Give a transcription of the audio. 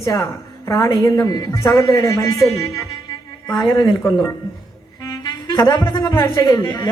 റാണി ഇന്നും സഹൃദയരുടെ മനസ്സിൽ മായറി നിൽക്കുന്നു. കഥാപ്രസംഗ ഭാഷയിൽ.